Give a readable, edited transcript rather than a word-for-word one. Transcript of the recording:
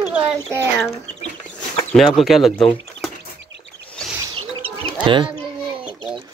बोलते हैं आप? मैं आपको क्या लगता हूँ? हैं?